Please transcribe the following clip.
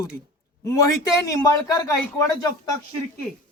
होती. मोहिते, निंबाळकर, गायकवाड, जगताप, शिर्के.